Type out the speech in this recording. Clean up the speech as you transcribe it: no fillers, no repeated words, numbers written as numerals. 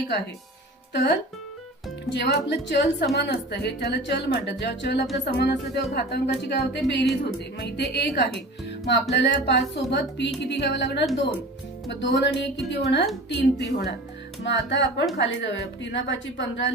आहे. तर जेव्हा आपलं चल समान असतं, हे त्याला चल म्हणतात, जेव्हा चल आपलं समान असतं तेव्हा घातांकाची काय होते? बेरीज होते. मग इथे 1 आहे, मग आपल्याला 5 सोबत पी किती घ्यावं लागणार? 2. मग 2 आणि 1 किती होणार? 3 पी होणार. मग आता आपण खाली जाऊया. 3 5 15.